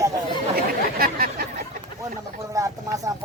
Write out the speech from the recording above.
Phone number கொடுக்கல, அடுத்த மாசம்.